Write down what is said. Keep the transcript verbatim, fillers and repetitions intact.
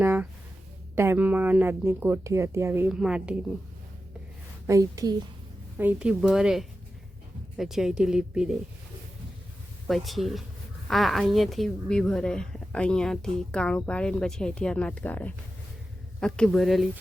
ટાઈમમાં અનાજની કોઠી હતી આવી માટીની. અહીંથી અહીંથી ભરે, પછી અહીંથી લીપી દે, પછી આ અહીંયાથી બી ભરે, અહીંયાથી કાણું પાડીને પછી અહીંથી અનાજ કાઢે. આખી ભરેલી છે.